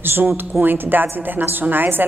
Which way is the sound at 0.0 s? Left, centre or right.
Right.